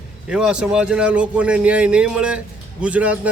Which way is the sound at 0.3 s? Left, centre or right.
Centre.